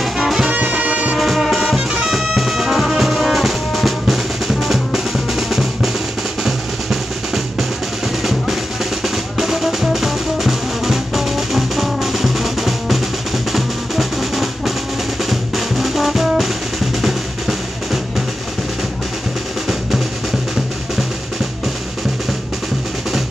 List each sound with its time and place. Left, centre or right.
0.5 s music: right
1.1 s music: centre
1.8 s music: centre
2.0 s music: centre
6.4 s drum: centre
8.2 s percussion: centre
9.0 s music: centre
13.5 s drum: centre
15.2 s music: centre